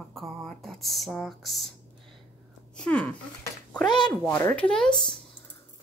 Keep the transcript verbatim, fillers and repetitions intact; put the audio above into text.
Oh God, that sucks. Hmm. Could I add water to this?